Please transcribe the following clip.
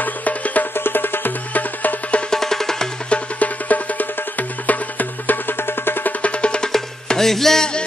لا.